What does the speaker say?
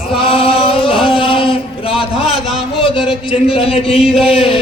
सावधान. राधा दामोदर चिंतन की जय.